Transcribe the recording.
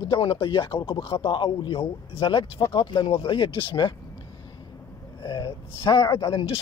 دعوة انه طيحك أو ركبك خطأ أو اللي هو زلقت فقط، لأن وضعية جسمه تساعد على ان.